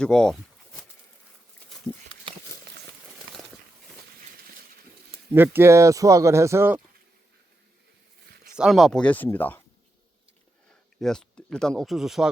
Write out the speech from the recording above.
가지고 몇 개 수확을 해서 삶아 보겠습니다. 예, 일단 옥수수 수확.